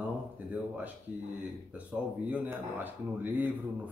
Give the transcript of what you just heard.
Entendeu? Acho que o pessoal viu, né? Acho que no livro, no